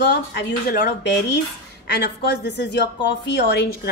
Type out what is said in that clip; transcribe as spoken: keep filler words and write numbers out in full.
I've used a lot of berries, and of course this is your coffee orange.